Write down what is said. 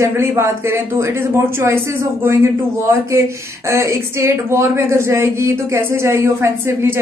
Generally बात करें तो it is about choices of going into war के एक स्टेट वॉर में अगर जाएगी तो कैसे जाएगी, ऑफेंसिवली।